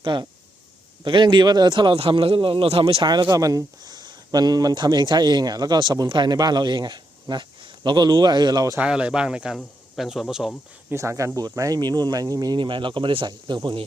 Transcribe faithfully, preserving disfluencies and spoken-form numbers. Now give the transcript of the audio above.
ก็ แต่ก็ยังดีว่าเออถ้าเราทำแล้วเราเราทำไม่ใช้แล้วก็มัน มันมันทำเองใช้เองอ่ะแล้วก็สมุนไพรในบ้านเราเองอ่ะนะเราก็รู้ว่าเออเราใช้อะไรบ้างในการเป็นส่วนผสม มีสารกันบูดไหมมีนู่นไหมนี่มีนี่ไหมเราก็ไม่ได้ใส่เรื่องพวกนี้